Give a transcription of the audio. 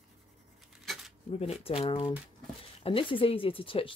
Rubbing it down. And this is easier to touch.